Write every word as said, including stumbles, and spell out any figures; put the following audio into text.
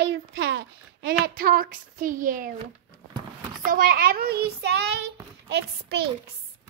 Pet, and it talks to you. So whatever you say, it speaks.